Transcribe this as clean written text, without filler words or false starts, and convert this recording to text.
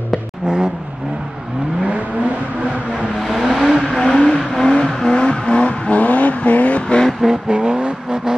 (no speech)